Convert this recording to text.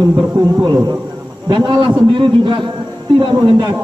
Berkumpul. Dan Allah sendiri juga tidak menghendaki.